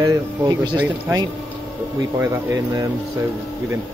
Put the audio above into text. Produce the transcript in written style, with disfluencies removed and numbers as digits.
Heat resistant paint. We buy that in, so within.